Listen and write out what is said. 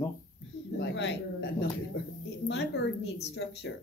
No? Right. Right. That naughty bird. My bird needs structure.